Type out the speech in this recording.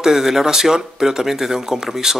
Desde la oración, pero también desde un compromiso.